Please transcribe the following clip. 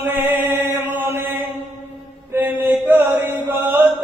মনে মনে প্রেম করিব।